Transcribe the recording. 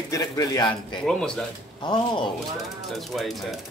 Direk Brillante. We're almost done. Oh. Almost done. That's why it's